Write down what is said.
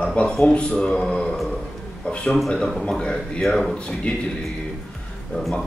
Арбат Холмс во всем этом помогает. Я вот свидетель и могу.